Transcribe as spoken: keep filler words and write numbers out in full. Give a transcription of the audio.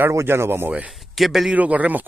Árbol ya no va a mover. ¿Qué peligro corremos?